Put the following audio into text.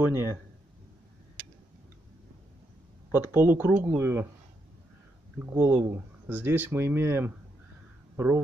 Под полукруглую голову. Здесь мы имеем ровно.